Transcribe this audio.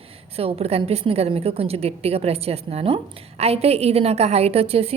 So ఇప్పుడు కనిపిస్తుంది కదా మీకు, కొంచెం గట్టిగా ప్రెస్ చేస్తున్నాను. అయితే ఇది నాకు హైట్ వచ్చేసి